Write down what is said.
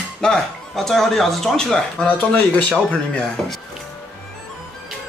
来，把宰好的鸭子装起来，把它装在一个小盆里面。